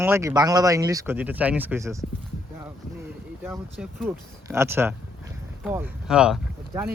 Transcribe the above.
বাংলা কি বাংলা বা ইংলিশ কো, যেটা চাইনিজ কইছিস? মানে এটা হচ্ছে ফ্রুটস। আচ্ছা। ফল। হ্যাঁ। জানি।